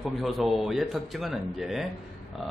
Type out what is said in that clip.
효소의 특징은 이제